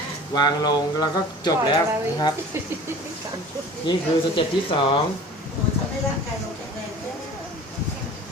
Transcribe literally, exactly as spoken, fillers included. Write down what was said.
วางลงแล้วก็จบแล้วนะครับ นี่คือ step ที่สอง ทำให้ร่างกายเราแข็งแรงขึ้น.